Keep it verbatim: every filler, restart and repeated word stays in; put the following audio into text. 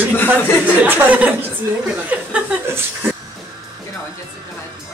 Kann nicht zu hingerannt. Genau, und jetzt sind wir halt im